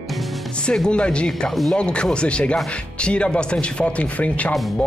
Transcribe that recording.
Segunda dica, logo que você chegar, tira bastante foto em frente à